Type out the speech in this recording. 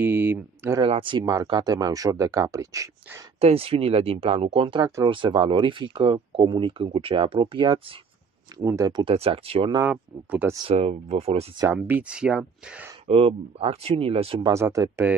Relații marcate mai ușor de caprici. Tensiunile din planul contractelor se valorifică, comunicând cu cei apropiați, unde puteți acționa, puteți să vă folosiți ambiția. Acțiunile sunt bazate pe